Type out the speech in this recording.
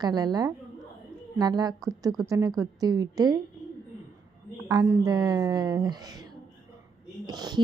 கல்லில் நல்லா குத்து குத்துன்னு குத்தி விட்டு அந்த.